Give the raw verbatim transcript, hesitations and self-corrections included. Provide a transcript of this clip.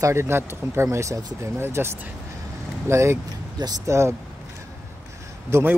Started not to compare myself to them. I just like just uh, do my.